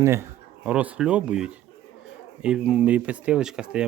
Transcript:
Вони розхльобують, і підстилочка стає.